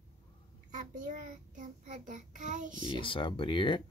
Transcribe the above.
Abriu a tampa da caixa. Isso, abrir.